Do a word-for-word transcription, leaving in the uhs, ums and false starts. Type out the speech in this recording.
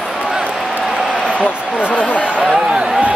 ほらほらほらほら。